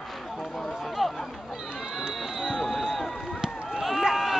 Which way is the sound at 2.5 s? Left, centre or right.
Centre.